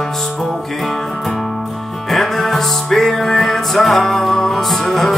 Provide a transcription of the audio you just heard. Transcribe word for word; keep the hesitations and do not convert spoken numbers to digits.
Spoken, and the spirits all.